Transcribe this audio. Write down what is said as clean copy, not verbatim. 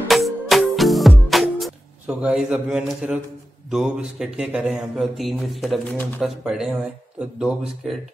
So guys अभी मैंने सिर्फ 2 बिस्किट के करे हैं यहाँ पे और 3 बिस्किट अभी मेरे पास पड़े हुए हैं। तो 2 बिस्किट।